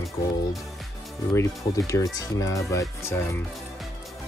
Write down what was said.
Gold. We already pulled the Giratina, but.